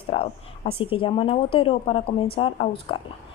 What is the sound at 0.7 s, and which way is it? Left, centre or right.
A woman's voice, left.